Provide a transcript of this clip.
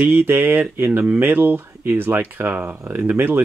See there in the middle is like